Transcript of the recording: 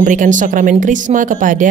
Memberikan sakramen Krisma kepada